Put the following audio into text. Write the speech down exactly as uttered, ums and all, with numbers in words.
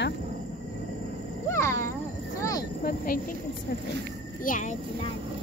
Yeah, it's right. But I think it's okay. Yeah, it's not.